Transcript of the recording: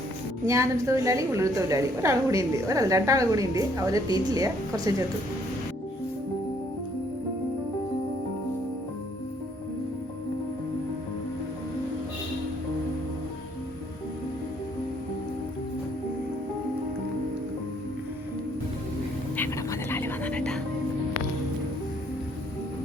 ഞാനൊരു തൊഴിലാളി, ഉള്ളൊരു തൊഴിലാളി, ഒരാൾ കൂടിയുണ്ട്, ഒരാൾ രണ്ടാൾ കൂടിയുണ്ട്. അവരെത്തിയിട്ടില്ല, കുറച്ച് ചെത്തു. ഞങ്ങളുടെ മുതലാളി വന്നിട്ടാ.